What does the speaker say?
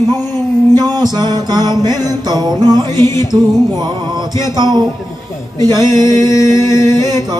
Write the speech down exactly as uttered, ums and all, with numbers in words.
Mong nhỏ Sacramento nói tu mùa thiết tàu vậy.